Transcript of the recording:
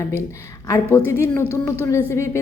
আর প্রতিদিন নতুন নতুন রেসিপি।